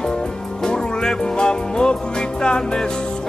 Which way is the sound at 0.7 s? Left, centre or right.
Centre.